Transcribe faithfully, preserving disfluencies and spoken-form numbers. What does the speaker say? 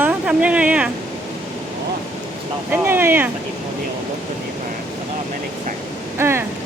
ทำยังไงอ่ะ อ๋อเราก็ เล่นยังไงอะ ประดิษฐ์โมเดลรถตัวนี้มา แล้วก็เอาแม่เหล็กใส่ อ่า